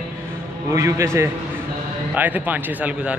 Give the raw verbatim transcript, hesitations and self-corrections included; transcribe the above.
वो यूके से आए थे पाँच छः साल गुजार।